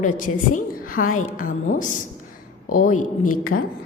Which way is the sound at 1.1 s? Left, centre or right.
Left.